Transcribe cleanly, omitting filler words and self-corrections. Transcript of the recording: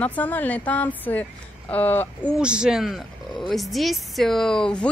Национальные танцы, ужин. Здесь вы.